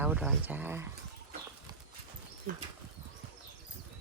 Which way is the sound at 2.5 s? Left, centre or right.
Right.